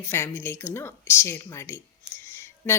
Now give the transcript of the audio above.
ಫ್ಯಾಮಿಲಿಗೂ share ಮಾಡಿ. ನಾನು.